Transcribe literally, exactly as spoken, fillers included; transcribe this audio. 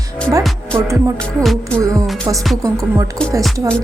But బొట్లు మటుకు, పసుపు కుంకుమ మటుకు ఫెస్టివల్.